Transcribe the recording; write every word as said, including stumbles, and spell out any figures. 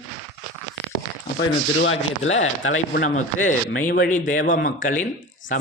அப்போ இந்த திருவாக்கியத்தில் தலைப்பு நமக்கு மெய்வழி தேவ மக்களின்.